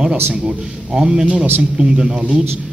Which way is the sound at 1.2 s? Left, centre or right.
Right.